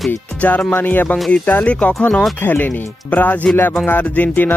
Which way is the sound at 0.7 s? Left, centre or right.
Left.